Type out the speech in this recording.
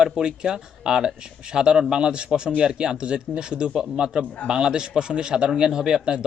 পরীক্ষা। আর সাধারণ বাংলাদেশ প্রসঙ্গে আর কি, আন্তর্জাতিক না, শুধুমাত্র বাংলাদেশ প্রসঙ্গে সাধারণ জ্ঞান হবে আপনার।